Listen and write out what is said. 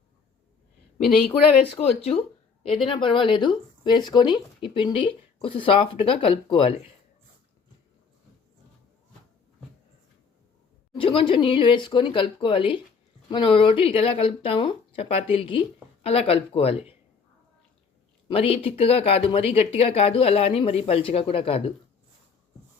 మీ నెయ్యి కూడా వేసుకోవచ్చు, ఏదైనా పర్వాలేదు. వేసుకొని ఈ పిండి కొంచెం సాఫ్ట్గా కలుపుకోవాలి. కొంచెం కొంచెం నీళ్ళు వేసుకొని కలుపుకోవాలి. మనం రోటీలకి ఎలా కలుపుతామో చపాతీలకి అలా కలుపుకోవాలి. మరీ తిక్కగా కాదు, మరీ గట్టిగా కాదు, అలా అని మరీ పలుచగా కూడా కాదు.